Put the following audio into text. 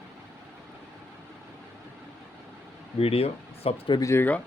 Video subscribe ചെയ്യുക.